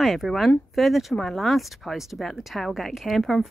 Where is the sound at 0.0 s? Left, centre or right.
Centre.